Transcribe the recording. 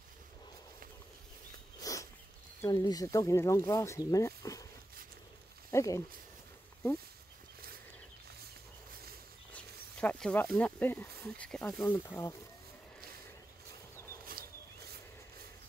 I'm going to lose the dog in the long grass in a minute. Again. Ooh. Tractor right in that bit. Let's get over on the path.